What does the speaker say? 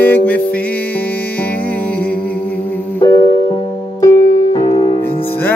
Make me feel inside.